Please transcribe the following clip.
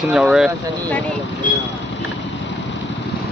Yaure.